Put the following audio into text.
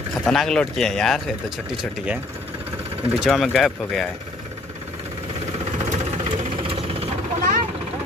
खतरनाक लोड किए हैं यार, ये तो छोटी छोटी है, बीचवा में गैप हो गया है।